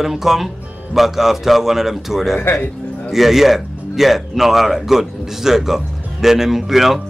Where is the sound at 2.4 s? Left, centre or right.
Left.